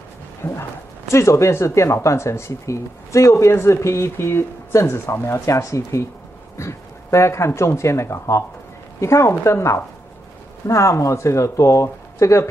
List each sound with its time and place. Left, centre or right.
0.4 s speech: left